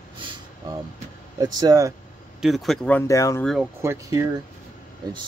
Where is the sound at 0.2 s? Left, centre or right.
Centre.